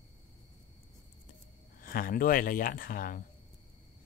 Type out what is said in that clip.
หารด้วยระยะทาง